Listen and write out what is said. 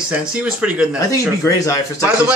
Sense. He was pretty good in that. I think he'd be great as Iron Fist. By the way,